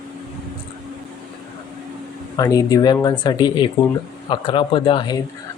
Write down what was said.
आणि दिव्यांगांसाठी एकूण 11 पदं आहेत.